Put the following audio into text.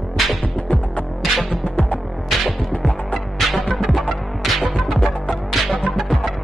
(no speech)